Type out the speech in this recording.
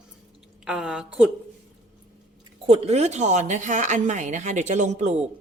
ขุดรื้อถอนนะคะ อันใหม่นะคะ เดี๋ยวจะลงปลูก